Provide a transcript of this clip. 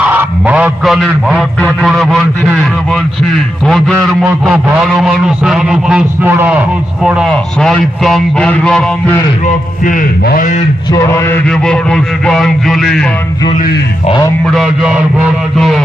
মা কালীর দিব্যি করে বলছি, তোদের মতো ভালো মানুষের মুখোশ পড়া শয়তানদের রক্তে রক্তে মায়ের চরণে দেব পুষ্পাঞ্জলি। আমরা যার ভক্ত।